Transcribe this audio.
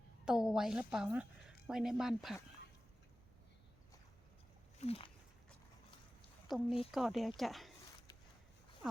โตไวหรือเปล่านะไว้ในบ้านผัก ตรงนี้ก็เดี๋ยวจะ